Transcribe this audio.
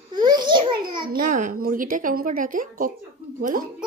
না, মুরগিটা কেমন করে ডাকে বলো।